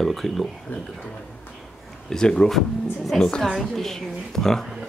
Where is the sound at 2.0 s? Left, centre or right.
Centre.